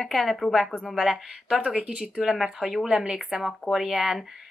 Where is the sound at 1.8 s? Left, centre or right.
Right.